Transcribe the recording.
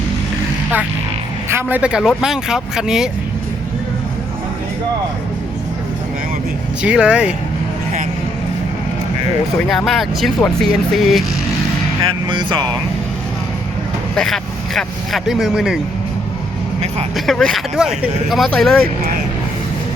อ่ะทำอะไรไปกับรถมั่งครับคันนี้ คันนี้ก็ทำอะไรวะพี่ ชี้เลย แฮนด์ โอ้โหสวยงามมากชิ้นส่วน CNC แฮนด์มือสอง แต่ขัดด้วยมือมือหนึ่ง ไม่ขัด ไม่ขัดด้วย เอามาใส่เลย ใช่